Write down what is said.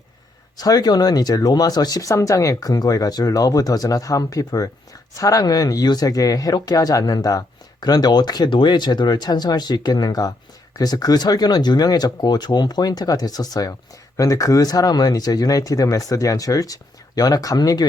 설교는 이제 로마서 13장에 근거해가지고 Love does not harm people. 사랑은 이웃에게 해롭게 하지 않는다. 그런데 어떻게 노예 제도를 찬성할 수 있겠는가? 그래서 그 설교는 유명해졌고 좋은 포인트가 됐었어요. 그런데 그 사람은 이제 United Methodian Church, 연합 감리교.